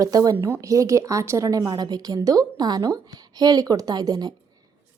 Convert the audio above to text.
ವ್ರತವನ್ನು ಹೇಗೆ ಆಚರಣೆ ಮಾಡಬೇಕೆಂದು ನಾನು ಹೇಳಿಕೊಡ್ತಾ ಇದ್ದೇನೆ.